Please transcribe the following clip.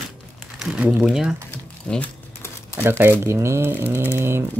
Bumbunya ini ada kayak gini, ini.